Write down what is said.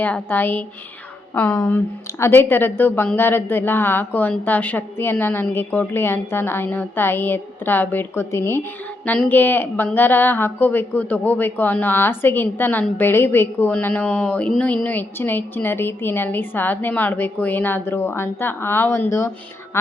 ಆ ತಾಯಿ ಅದೇ ಥರದ್ದು ಬಂಗಾರದ್ದೆಲ್ಲ ಹಾಕುವಂಥ ಶಕ್ತಿಯನ್ನು ನನಗೆ ಕೊಡಲಿ ಅಂತ ನಾನು ತಾಯಿ ಹತ್ರ ಬೇಡ್ಕೋತೀನಿ. ನನಗೆ ಬಂಗಾರ ಹಾಕ್ಕೋಬೇಕು, ತಗೋಬೇಕು ಅನ್ನೋ ಆಸೆಗಿಂತ ನಾನು ಬೆಳೀಬೇಕು, ನಾನು ಇನ್ನೂ ಇನ್ನೂ ಹೆಚ್ಚಿನ ಹೆಚ್ಚಿನ ರೀತಿಯಲ್ಲಿ ಸಾಧನೆ ಮಾಡಬೇಕು ಏನಾದರೂ ಅಂತ ಆ ಒಂದು.